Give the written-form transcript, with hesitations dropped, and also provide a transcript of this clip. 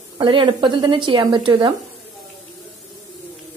വളരെ എളുപ്പത്തിൽ തന്നെ ചെയ്യാൻ പറ്റും ഇത്.